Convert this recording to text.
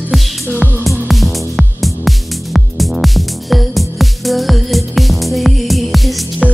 For sure that the blood you bleed is just.